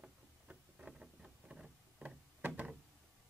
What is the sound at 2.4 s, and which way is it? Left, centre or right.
Door, right.